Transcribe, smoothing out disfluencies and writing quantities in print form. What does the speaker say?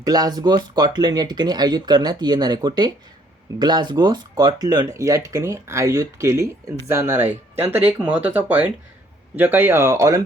Glasgow, Scotland या ठिकाणी आयोजित करण्यात येणार आहे. कुठे? ग्लासगो, स्कॉटलंड या ठिकाणी आयोजित केली जाणार आहे. त्यानंतर एक महत्त्वाचा पॉईंट, ज्या काही ऑलिम्पिक.